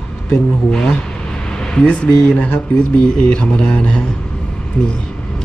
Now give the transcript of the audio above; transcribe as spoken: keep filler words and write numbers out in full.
เป็นหัว ยู เอส บี นะครับ ยู เอส บี A ธรรมดานะฮะ นี่